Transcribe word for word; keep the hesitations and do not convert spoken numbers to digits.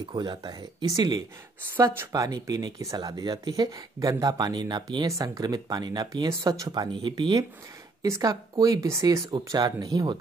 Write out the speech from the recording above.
हो जाता है। इसीलिए स्वच्छ पानी पीने की सलाह दी जाती है। गंदा पानी ना पिएं, संक्रमित पानी ना पिएं, स्वच्छ पानी ही पिएं। इसका कोई विशेष उपचार नहीं होता।